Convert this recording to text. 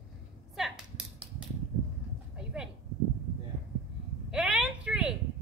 So, are you ready? Yeah. And 3.